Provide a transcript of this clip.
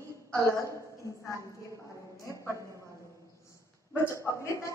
अलग इंसान के बारे में पढ़ने वाले हैं। बच्चों, अगले।